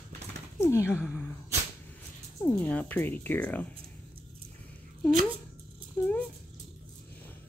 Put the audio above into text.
Yeah. Yeah, pretty girl. Mm-hmm.